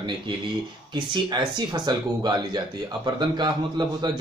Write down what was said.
के लिए किसी ऐसी फसल को उगा ली जाती है। अपरदन का मतलब होता है।